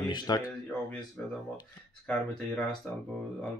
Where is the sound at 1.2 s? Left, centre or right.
Centre.